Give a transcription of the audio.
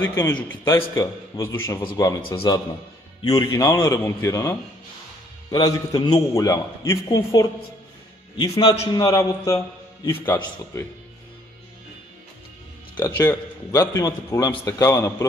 Разлика между китайска въздушна възглавница задна и оригинална ремонтирана, разликата е много голяма. И в комфорт, и в начин на работа, и в качеството й. Така че, когато имате проблем с такава на пръв